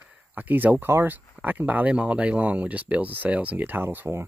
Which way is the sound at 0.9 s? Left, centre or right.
Right.